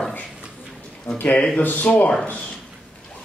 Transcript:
Okay, the source.